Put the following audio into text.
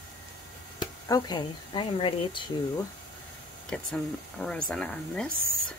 Okay, I am ready to get some resin on this.